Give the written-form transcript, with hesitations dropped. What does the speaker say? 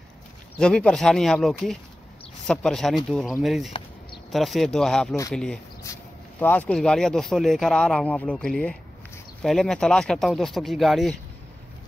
जो भी परेशानी है आप लोगों की, सब परेशानी दूर हो, मेरी तरफ से ये दुआ है आप लोगों के लिए। तो आज कुछ गाड़ियाँ दोस्तों लेकर आ रहा हूँ आप लोगों के लिए। पहले मैं तलाश करता हूँ दोस्तों की गाड़ी।